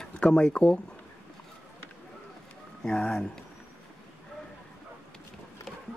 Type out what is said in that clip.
Kamay ko. Yan.